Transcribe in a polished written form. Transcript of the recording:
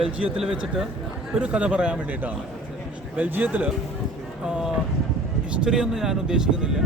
ബെൽജിയത്തിൽ വെച്ചിട്ട് ഒരു കഥ പറയാൻ വേണ്ടിയിട്ടാണ്. ബെൽജിയത്തിൽ ഹിസ്റ്ററി ഒന്നും ഞാൻ ഉദ്ദേശിക്കുന്നില്ല.